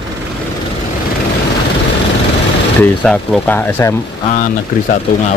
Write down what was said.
Desa Klokah SMA Negeri 1 Ngawi.